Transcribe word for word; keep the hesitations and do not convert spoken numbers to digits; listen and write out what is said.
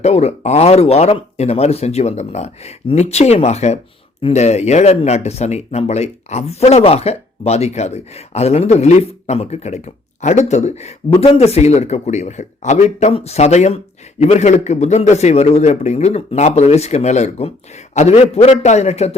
ஒரு ஆறு வாரம் இந்த மாதிரி செஞ்சு வந்தோம்னா நிச்சயமாக இந்த ஏழரை நாட்டு சனி நம்மளை அவ்வளவாக பாதிக்காது. அதிலிருந்து ரிலீஃப் நமக்கு கிடைக்கும். அடுத்தது புதன் திசையில் இருக்கக்கூடியவர்கள், அவிட்டம் சதயம் இவர்களுக்கு புதன் திசை வருவது அப்படிங்கிறது நாற்பது வயசுக்கு மேலே இருக்கும். அதுவே பூரட்டாதி நட்சத்திரம்.